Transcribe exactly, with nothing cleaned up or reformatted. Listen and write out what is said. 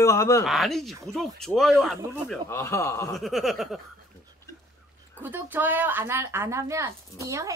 하면 아니지, 구독 좋아요 안 누르면. 아. 구독 좋아요 안, 할, 안 하면 이용.